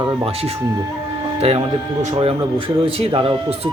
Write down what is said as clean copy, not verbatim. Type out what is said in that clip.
বাঁশি শুনবো। তাই আমাদের পুরো সবাই আমরা বসে রয়েছি, দাদাও প্রস্তুত।